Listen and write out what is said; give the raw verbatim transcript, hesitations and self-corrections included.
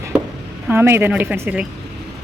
ಆಮೆ ಇದೆ ನೋಡಿ ಫ್ರೆಂಡ್ಸ್ ಇಲ್ಲಿ.